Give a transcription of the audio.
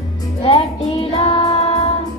වැටිලා.